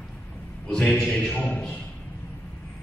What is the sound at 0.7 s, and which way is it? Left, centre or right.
Speech, centre.